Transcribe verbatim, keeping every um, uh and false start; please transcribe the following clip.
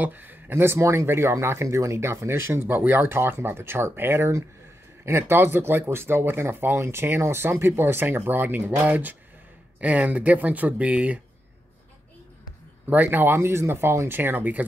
In this morning video, I'm not gonna do any definitions, but we are talking about the chart pattern. And it does look like we're still within a falling channel. Some people are saying a broadening wedge. And the difference would be, right now I'm using the falling channel because